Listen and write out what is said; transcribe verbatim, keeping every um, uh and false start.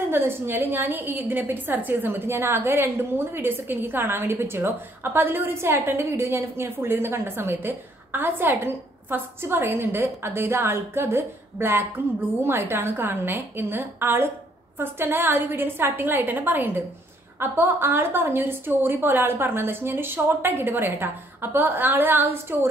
എന്താണെന്ന് വെച്ച് കഴിഞ്ഞാൽ ഞാൻ ഈ ഇതിനെപ്പറ്റി സെർച്ച് ചെയ്ത സമയത്ത് ഞാൻ ആകെ രണ്ട് മൂന്ന് വീഡിയോസ് ഒക്കെ എനിക്ക് കാണാൻ വേണ്ടി പറ്റുള്ളൂ. അപ്പൊ അതിലൊരു ചേട്ടന്റെ വീഡിയോ ഞാൻ ഇങ്ങനെ ഫുള്ളിരുന്ന് കണ്ട സമയത്ത് ആ ചേട്ടൻ ഫസ്റ്റ് പറയുന്നുണ്ട്, അതായത് ആൾക്ക് അത് ബ്ലാക്കും ബ്ലൂവുമായിട്ടാണ് കാണണേ എന്ന് ആള് ഫസ്റ്റ് തന്നെ ആ ഒരു വീഡിയോ സ്റ്റാർട്ടിങ്ങിലായിട്ട് തന്നെ പറയുന്നുണ്ട്. അപ്പോൾ ആള് പറഞ്ഞ ഒരു സ്റ്റോറി പോലെ ആള് പറഞ്ഞതെന്ന് വെച്ചാൽ ഞാൻ ഷോർട്ടാക്കിയിട്ട് പറയാട്ടാ. അപ്പോൾ ആള് ആ ഒരു സ്റ്റോറി